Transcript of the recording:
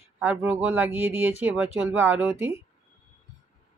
আর ভোগও লাগিয়ে দিয়েছি। এবার চলবে আরতি।